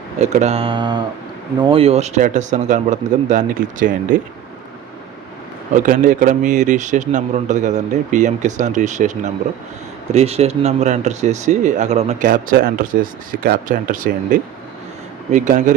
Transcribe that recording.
ఇక్కడ no your status అని కనబడుతుంది కదా, దాన్ని క్లిక్ చేయండి. ఓకే అండి, ఇక్కడ మీ రిజిస్ట్రేషన్ నెంబర్ ఉంటుంది కదండి, PM Kisan registration number. Registration number enter చేసి అక్కడ ఉన్న క్యాప్చా ఎంటర్ చేయండి. మీకు కనుక.